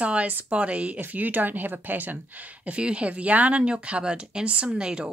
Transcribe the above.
Size body if you don't have a pattern. If you have yarn in your cupboard and some needles.